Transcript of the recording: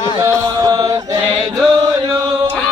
Birthday to you.